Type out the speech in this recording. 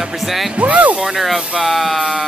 Represent on the corner of.